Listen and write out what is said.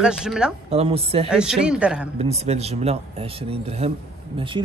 الجملة راه مستحيل. 20 درهم. بالنسبة للجملة 20 درهم ماشي.